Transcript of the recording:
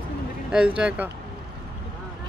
एसडा का।